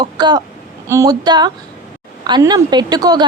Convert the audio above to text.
ఒక్క ముద్ద అన్నం పెట్టుకోగా.